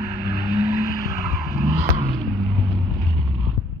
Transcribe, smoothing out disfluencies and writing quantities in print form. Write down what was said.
(no speech)